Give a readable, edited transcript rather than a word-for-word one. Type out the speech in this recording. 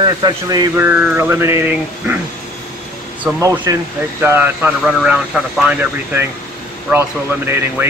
Essentially, we're eliminating some motion, right? Trying to run around, trying to find everything. We're also eliminating waste.